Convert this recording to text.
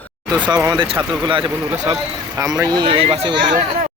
তো সব আমাদের ছাত্রগুলো আছে, বন্ধুগুলো সব, আমরাই এই বাসে উঠবো।